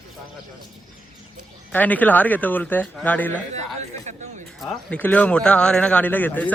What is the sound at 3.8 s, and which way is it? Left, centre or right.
Speech, right.